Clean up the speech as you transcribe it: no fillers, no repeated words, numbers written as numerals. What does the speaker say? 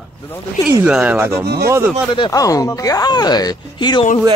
He lying like a mother. Oh God. He the one who had.